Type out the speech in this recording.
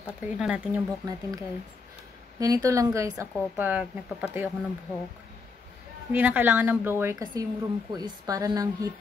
Patuyuin na natin yung buhok natin, guys. Ganito lang, guys, ako pag nagpapatuyo ako ng buhok. Hindi na kailangan ng blower kasi yung room ko is para ng heat.